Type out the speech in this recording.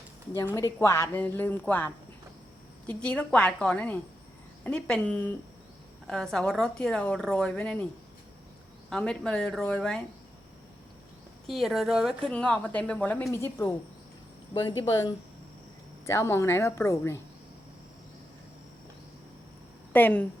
ยังไม่ได้กวาดเลยลืมกวาด จริงๆต้องกวาดก่อนนะนี่ อันนี้เป็น เสาวรสที่เราโรยไว้นะนี่ เอาเม็ดมาเลยโรยไว้ ที่โรยๆไว้ขึ้นงอกมาเต็มไปหมดแล้วไม่มีที่ปลูก เบิงที่เบิง จะเอาหมองไหนมาปลูกนี่ เต็ม